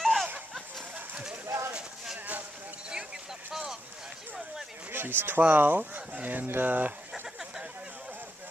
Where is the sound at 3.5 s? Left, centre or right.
Centre.